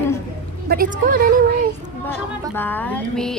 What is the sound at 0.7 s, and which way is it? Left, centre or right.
Speech, right.